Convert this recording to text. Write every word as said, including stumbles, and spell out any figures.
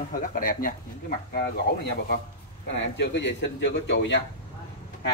Rất là đẹp nha, những cái mặt gỗ này nha bà con. Cái này em chưa có vệ sinh, chưa có chùi nha.